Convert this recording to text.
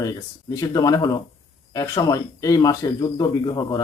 হয়ে গেছে। নিষিদ্ধ মানে হলো এক সময় এই মাসে যুদ্ধ বিগ্রহ করা।